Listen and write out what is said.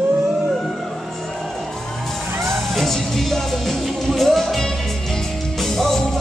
Is it Be-Bop-A-Lula? Oh.